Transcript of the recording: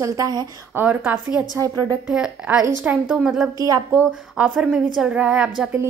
चलता है और काफ़ी अच्छा ये प्रोडक्ट है। इस टाइम तो मतलब कि आपको ऑफ़र में भी चल रहा है, आप जाके ले।